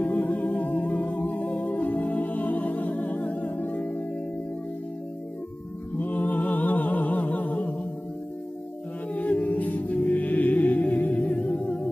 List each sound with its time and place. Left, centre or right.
0.0 s music: left
5.9 s music: left
9.1 s a capella: left
10.0 s music: left